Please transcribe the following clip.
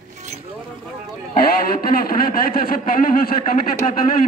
అలా ఎత్తులు వస్తున్నాయి. దయచేసి పళ్ళు చూసే కమిటీ పెద్దలు.